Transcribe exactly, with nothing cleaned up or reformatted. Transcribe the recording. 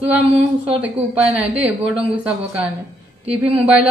চোৱা, মোৰ ওচৰত একো উপায় নাই দেই বৰদম গুচাবৰ কাৰণে। টিভি, মোবাইলত।